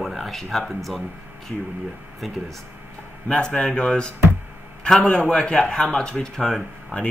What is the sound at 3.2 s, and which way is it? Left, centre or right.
Speech, centre.